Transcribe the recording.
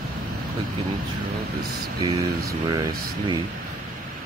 Quick intro, this is where I sleep.